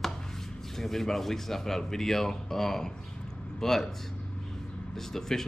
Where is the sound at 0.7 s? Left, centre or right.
Centre.